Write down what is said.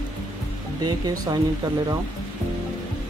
दे के sign in कर ले रहा हूँ।